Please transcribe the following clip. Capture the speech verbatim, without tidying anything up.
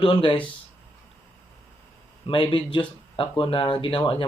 Doon guys, may videos ako na ginawa niya.